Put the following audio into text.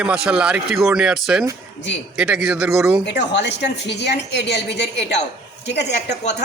মাশাআল্লাহ, আরেকটি গরু নিয়ে আসছেন। জি। এটা কি জাতের গরু? এটা হলস্টাইন ফ্রিজিয়ান এডিএল বীজের এটাও, ঠিক আছে। একটা কথা।